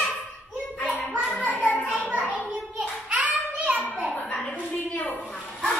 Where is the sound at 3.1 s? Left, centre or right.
Right.